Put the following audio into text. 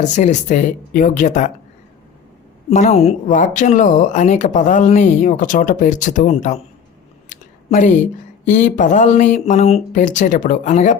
పరిశీలిస్తే యోగ్యత, మనం వాక్యంలో అనేక పదాలని ఒక చోట పేర్చుతూ ఉంటాం. మరి ఈ పదాలని మనం పేర్చేటప్పుడు అనగా